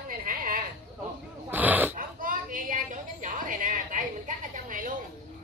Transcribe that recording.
Này hả à? Không có nghe ra chỗ nhánh nhỏ này nè, tại vì mình cắt ở trong này luôn.